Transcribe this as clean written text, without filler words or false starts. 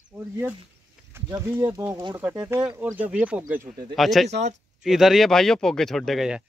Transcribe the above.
और ये जब ही ये दो गोड़ कटे थे और जब ये पोगे छूटे थे। अच्छा, एक ही साथ इधर ये भाइयों पोगे छोड़ गए हैं।